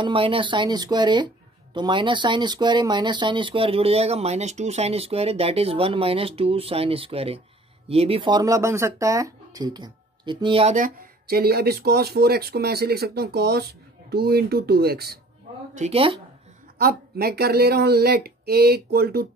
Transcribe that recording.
Minus sine square A, तो minus sine square A minus sine square जुड़ जाएगा, minus 2 sine square A, that is 1 minus 2 sine square A। ये भी formula बन सकता है, ठीक है, इतनी याद है। चलिए अब इस cos 4x को मैं ऐसे लिख सकता हूँ cos 2 into 2x, ठीक है। अब मैं कर ले रहा हूँ let a equal to।